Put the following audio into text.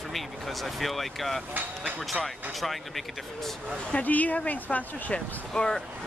For me, because I feel like we're trying to make a difference. Now, do you have any sponsorships or?